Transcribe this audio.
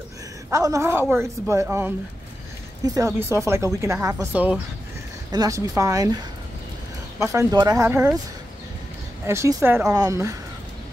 I don't know how it works, but he said it'll be sore for like a week and a half or so, and I should be fine. My friend's daughter had hers, and she said